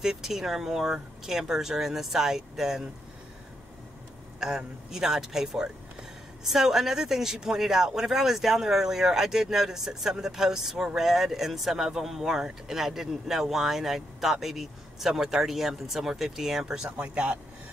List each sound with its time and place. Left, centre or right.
0.0 s speech: centre
4.4 s speech: centre
17.0 s speech: right